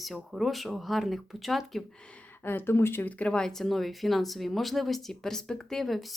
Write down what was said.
Всього хорошого, гарних початків, тому що відкриваються нові фінансові можливості, перспективи.